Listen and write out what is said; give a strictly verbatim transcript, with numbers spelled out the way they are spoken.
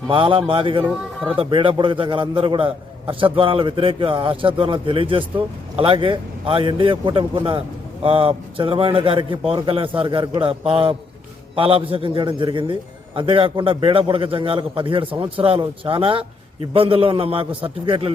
మాల మాదిగలు, తర్వాత బేడ బుడగ జంగాలందరూ కూడా హర్షధ్వానాలు వ్యతిరేక హర్షధ్వానాలు తెలియజేస్తూ, అలాగే ఆ ఎన్డీఏ కూటమికున్న ఆ, చంద్రబాబు నాయుడు గారికి, పవన్ కళ్యాణ్ సార్ గారికి కూడా పా పాలాభిషేకం చేయడం జరిగింది. అంతేకాకుండా బేడ బుడగ జంగాలకు పదిహేడు సంవత్సరాలు చాలా ఇబ్బందుల్లో ఉన్న మాకు సర్టిఫికేట్లు.